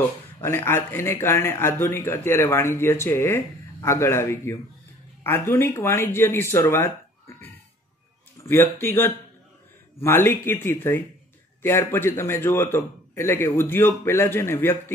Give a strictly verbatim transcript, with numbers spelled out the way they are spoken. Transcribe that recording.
અને આ એને કારણે આધુનિક અત્યારે વાણિજ્ય છે એ આગળ આવી ગયું. આધુનિક વાણિજ્યની શરૂઆત વ્યક્તિગત માલિકીથી થઈ. ત્યાર પછી તમે જુઓ તો, એટલે કે ઉદ્યોગ પહેલાં છે ને વ્યક્તિ.